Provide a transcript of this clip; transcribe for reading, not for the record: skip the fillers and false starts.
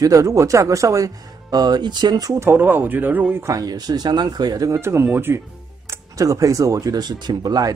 觉得如果价格稍微1000出头的话，我觉得入一款也是相当可以啊。这个模具，这个配色我觉得是挺不赖。